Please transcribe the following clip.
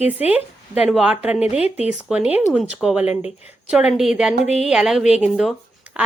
దాని వాటర్ అనేది తీసుకొని ఉంచుకోవాలండి. చూడండి, ఇది అనేది ఎలా వేగిందో.